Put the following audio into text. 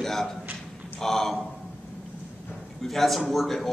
That. We've had some work at